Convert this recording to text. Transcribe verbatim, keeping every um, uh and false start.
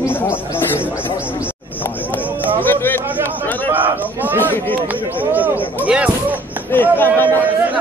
You can do it, brother. Yes.